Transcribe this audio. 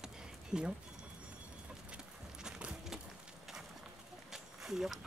Heel. Heel.